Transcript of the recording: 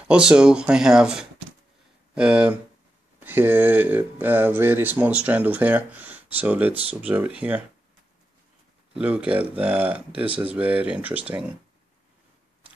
Also, I have here a very small strand of hair, so let's observe it here. Look at that, this is very interesting.